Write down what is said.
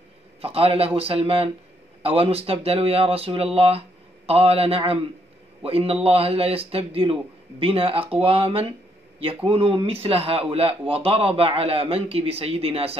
فقال له سلمان: أو نستبدل يا رسول الله؟ قال: نعم، وإن الله لا يستبدل بنا أقواما يكونوا مثل هؤلاء. وضرب على منكب سيدنا.